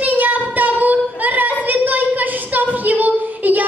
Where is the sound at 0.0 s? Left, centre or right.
Right.